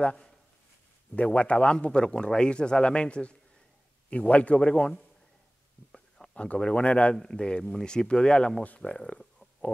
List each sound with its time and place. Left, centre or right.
0.0 s speech: centre
5.9 s a sound: centre
7.2 s speech: centre